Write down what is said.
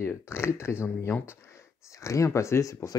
Très très ennuyante. C'est rien passé, c'est pour ça.